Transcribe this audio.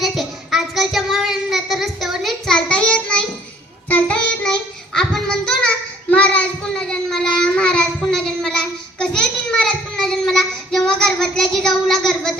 आजकालच्या मावळ्यांना तर रस्त्यावर नीट चालता येत नाही, चालता येत नाही. आपण म्हणतो ना, महाराज पुन्हा जन्माला, महाराज पुन्हा जन्माला. कसे येतील महाराज पुन्हा जन्माला? जेव्हा गर्भातल्या जिजाऊला गर्भ.